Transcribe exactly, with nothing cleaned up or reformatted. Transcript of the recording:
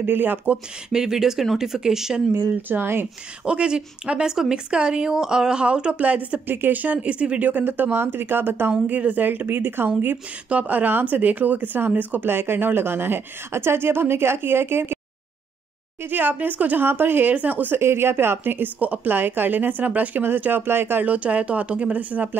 Daily आपको मेरी videos के नोटिफिकेशन मिल जाएं। ओके जी, अब मैं इसको मिक्स कर रही हूँ और how to apply this application इसी वीडियो के अंदर तमाम तरीका बताऊंगी, रिजल्ट भी दिखाऊंगी, तो आप आराम से देख लोगे किस तरह हमने इसको अप्लाई करना और लगाना है। अच्छा जी, अब हमने क्या किया है कि कि जी आपने इसको जहाँ पर हेयर्स हैं उस एरिया पे आपने इसको अप्लाई कर लेना है। इस तरह ब्रश की मदद से चाहे अप्लाई कर लो, चाहे तो हाथों की मदद से अप्लाई।